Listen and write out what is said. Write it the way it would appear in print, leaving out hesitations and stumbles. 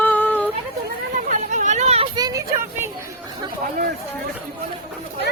ভালো আসেনি ছবি।